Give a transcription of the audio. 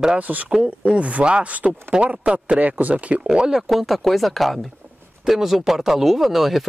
Braços com um vasto porta-trecos aqui. Olha quanta coisa cabe. Temos um porta-luva, não é